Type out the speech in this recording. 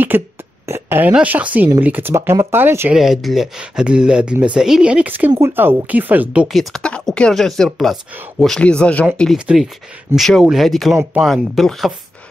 كنت أنا شخصيا ملي كنت باقي ما طالعتش على هاد المسائل، يعني كنت كنقول كيفاش الضو كيتقطع وكيرجع sur place؟ واش les agents électriques مشاو لهذيك l'en panne بالخف؟